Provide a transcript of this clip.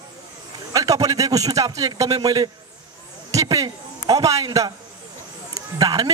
अहिले तपाईँले दिएको सुझाव चाहिँ एकदमै मैले टिपेँ। अब आइन्दा धार्मिक।